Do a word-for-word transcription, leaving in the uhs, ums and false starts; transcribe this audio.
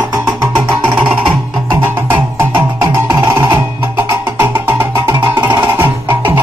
(no speech)